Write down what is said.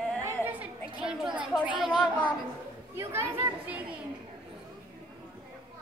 I'm just an angel in training. Come on, Mom. You guys are big angels.